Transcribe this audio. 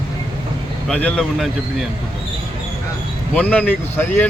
ప్రజల్లో ఉండని చెప్పి నేను అనుకుంటాను. మొన్న నీకు సరియైన